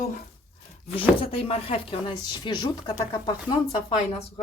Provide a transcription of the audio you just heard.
Wrzucę tej marchewki, ona jest świeżutka, taka pachnąca, fajna, słuchajcie.